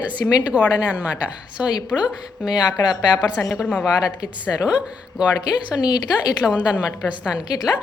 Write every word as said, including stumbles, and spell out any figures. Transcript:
Cement గోడనే అనమాట. So ఇప్పుడు మేము అక్కడ పేపర్స్ అన్నీ కూడా మా వారు అతికిచ్చారు గోడకి. సో నీట్గా ఇట్లా ఉందన్నమాట ప్రస్తుతానికి ఇట్లా.